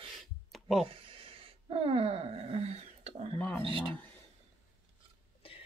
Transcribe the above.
Wow. Doamne. Mamă, mamă.